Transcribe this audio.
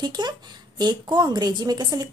ठीक है, एक को अंग्रेजी में कैसे लिखते?